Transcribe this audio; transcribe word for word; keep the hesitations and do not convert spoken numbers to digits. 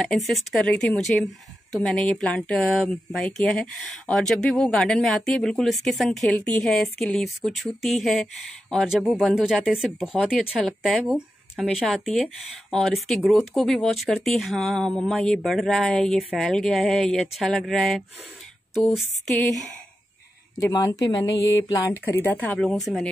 Insist कर रही थी मुझे, तो मैंने ये प्लांट बाय किया है। और जब भी वो गार्डन में आती है बिल्कुल इसके संग खेलती है, इसकी लीव्स को छूती है, और जब वो बंद हो जाते हैं उसे बहुत ही अच्छा लगता है। वो हमेशा आती है और इसकी ग्रोथ को भी वॉच करती है, हाँ मम्मा ये बढ़ रहा है, ये फैल गया है, ये अच्छा लग रहा है। तो उसके डिमांड पे मैंने ये प्लांट ख़रीदा था। आप लोगों से मैंने।